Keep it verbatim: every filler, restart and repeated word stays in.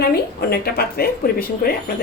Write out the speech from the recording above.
আমি অন্য একটা পাত্রে পরিবেশন করে আপনাদের।